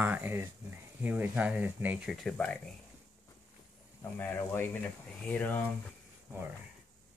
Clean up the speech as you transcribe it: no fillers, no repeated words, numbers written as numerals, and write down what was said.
Not in his nature to bite me. No matter what, even if I hit him or.